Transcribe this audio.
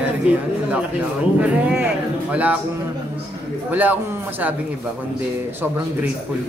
Ngayon, yung lockdown. Correct. Wala akong masabing iba kundi sobrang grateful.